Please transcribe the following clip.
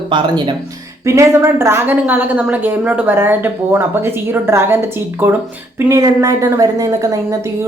പറഞ്ഞുതരാം. പിന്നെ നമ്മുടെ ഡ്രാഗനും കാണൊക്കെ നമ്മളെ ഗെയിമിലോട്ട് വരാനായിട്ട് പോകണം. അപ്പോൾ ഈ ഒരു ഡ്രാഗന്റെ ചീറ്റ് കോഡും പിന്നെ ഇതെന്നായിട്ടാണ് വരുന്നതെന്നൊക്കെ ഇന്നത്തെ ഈ